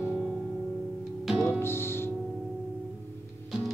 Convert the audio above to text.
Whoops.